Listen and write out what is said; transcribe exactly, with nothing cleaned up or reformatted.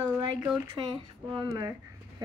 Lego Transformer.